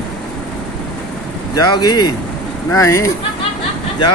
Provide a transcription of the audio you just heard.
जाओगी? नहीं। जाओ।